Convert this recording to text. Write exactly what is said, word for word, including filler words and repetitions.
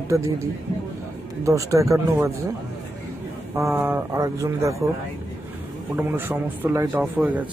দিয়ে দিই, দশটা একান্ন বাজে। আর আরেকজন দেখো, মোটামুটি সমস্ত লাইট অফ হয়ে গেছে।